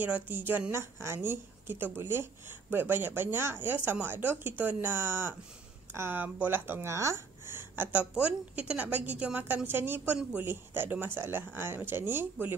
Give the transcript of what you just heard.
Roti john lah. Ni kita boleh buat banyak-banyak ya, sama ada kita nak bolah tengah ataupun kita nak bagi dia makan macam ni pun boleh, tak ada masalah. Macam ni boleh.